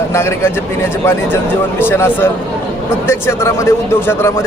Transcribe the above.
नागरिकांचे पिण्याचे पाणी, जलजीवन मिशन असेल, प्रत्येक क्षेत्रामध्ये, उद्योग क्षेत्रामध्ये.